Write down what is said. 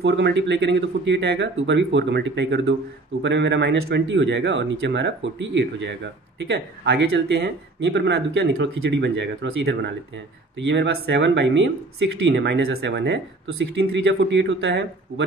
4 का मल्टीप्लाई करेंगे तो 48 आएगा, तो ऊपर भी 4 का मल्टीप्लाई कर दो, तो ऊपर में मेरा -20 हो जाएगा और नीचे हमारा 48 हो जाएगा। ठीक है, आगे चलते हैं, यहीं पर बना दूँ क्या, नहीं थोड़ा खिचड़ी बन जाएगा, थोड़ा सा इधर बना लेते हैं। तो ये मेरे पास 7 बाई में 16 है, माइनस का 7 है, तो 16 3 जा 48 होता है, ऊपर।